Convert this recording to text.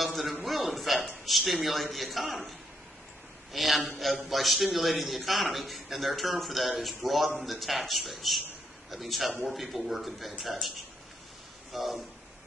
That it will, in fact, stimulate the economy. And by stimulating the economy, and their term for that is broaden the tax base. That means have more people work and paying taxes.